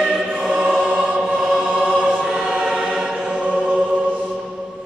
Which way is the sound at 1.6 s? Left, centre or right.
Right.